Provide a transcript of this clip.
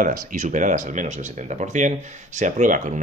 Y superadas al menos el 70%, se aprueba con